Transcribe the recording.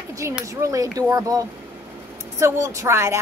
Packaging is really adorable, so we'll try it out.